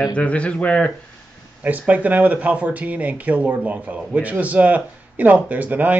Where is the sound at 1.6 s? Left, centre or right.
Right.